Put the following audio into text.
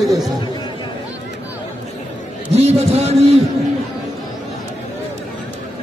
जी Pathan जी।